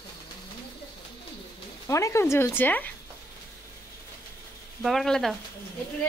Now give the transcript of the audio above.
অনেকক্ষণ জ্বলছে। বাবার গালে দাও।